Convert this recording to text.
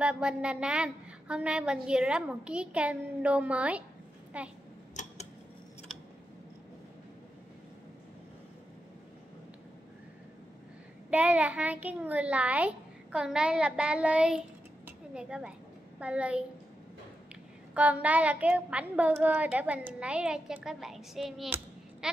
Và mình là Nam. Hôm nay mình vừa ra một chiếc cando mới. Đây. Đây là hai cái người lái, còn đây là ba ly. Đây này các bạn, ba ly. Còn đây là cái bánh burger để mình lấy ra cho các bạn xem nha. Nó